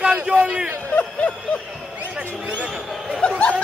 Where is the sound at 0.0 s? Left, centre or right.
Right.